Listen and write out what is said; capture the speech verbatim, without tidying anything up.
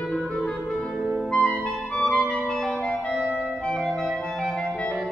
(no speech)